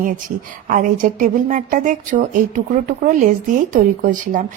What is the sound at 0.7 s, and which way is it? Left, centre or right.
A woman's voice, right.